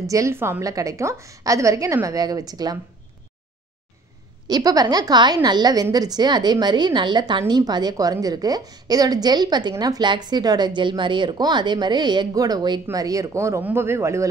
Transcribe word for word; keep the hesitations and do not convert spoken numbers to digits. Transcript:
Gel ஃபார்மில் கிடைக்கும். அது வரைக்கும் நம்ம வேக வச்சுக்கலாம். இப்போ பாருங்கள், காய் நல்லா வெந்துருச்சு. அதே மாதிரி நல்லா தண்ணியும் பாதியாக குறைஞ்சிருக்கு. இதோட ஜெல் பார்த்திங்கன்னா ஃப்ளாக்ஸீடோட ஜெல் மாதிரியே இருக்கும். அதே மாதிரி எக்கோட ஒயிட் மாதிரியே இருக்கும். ரொம்பவே வலுவலு.